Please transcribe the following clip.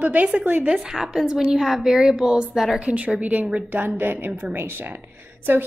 But basically, this happens when you have variables that are contributing redundant information. So